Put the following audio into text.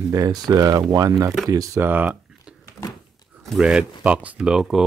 There's one of these red box logo.